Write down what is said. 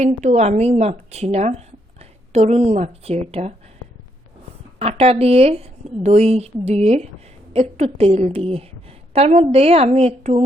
কিন্তু আমি মাখছি না, তরুণ মাখছে। এটা আটা দিয়ে, দই দিয়ে, একটু তেল দিয়ে, তার মধ্যে আমি একটু।